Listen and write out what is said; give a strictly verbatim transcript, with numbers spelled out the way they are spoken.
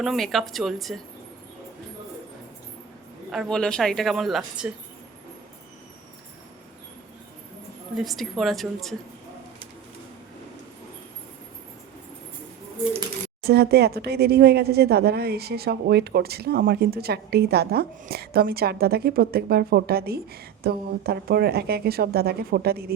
কোনো মেকআপ চলছে। আর বলো শাড়িটা কেমন লাগছে? লিপস্টিক পরা চলছে। হাতে এতটাই দেরি হয়ে গেছে যে দাদারা এসে সব ওয়েট করছিল। আমার কিন্তু চারটেই দাদা, তো আমি চার দাদাকে প্রত্যেকবার ফোঁটা দিই। তো তারপর একে একে সব দাদাকে ফোঁটা দিয়ে।